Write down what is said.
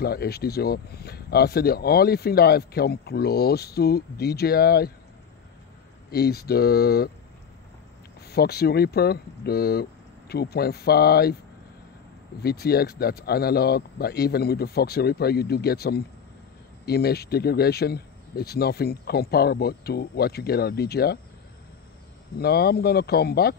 HD0. I said the only thing that I've come close to DJI is the Foxy Reaper, the 2.5 VTX, that's analog. But even with the Foxy Reaper, you do get some image degradation. It's nothing comparable to what you get on DJI. Now I'm gonna come back.